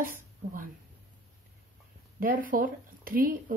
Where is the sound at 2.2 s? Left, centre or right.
Right.